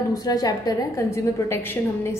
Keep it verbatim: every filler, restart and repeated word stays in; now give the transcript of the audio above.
दूसरा चैप्टर है consumer protection, हमने।